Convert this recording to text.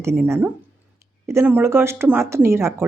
ನಾನು. ಇದನ್ನು ಮುಳುಗೋಷ್ಟು ಮಾತ್ರ ನೀರು ಹಾಕ್ಕೊಳ್ಳಿ.